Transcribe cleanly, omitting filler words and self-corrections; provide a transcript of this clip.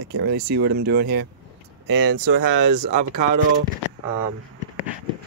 I can't really see what I'm doing here. And so it has avocado,